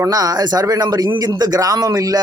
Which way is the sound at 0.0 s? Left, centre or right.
Right.